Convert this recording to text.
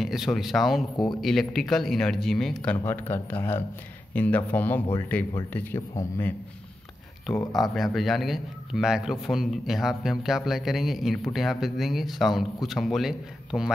Sorry, sound को electrical energy में convert करता है in the form of voltage, voltage के फॉर्म में। तो आप यहाँ पे जान गए कि माइक्रोफोन यहाँ पे हम क्या अप्लाई करेंगे, इनपुट यहाँ पे देंगे साउंड, कुछ हम बोले तो।